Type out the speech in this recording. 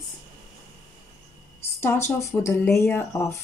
Start off with a layer of